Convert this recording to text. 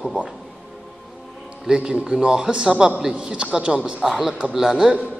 Bor. Lekin gunohi sababli hech qachon biz ahli qiblani.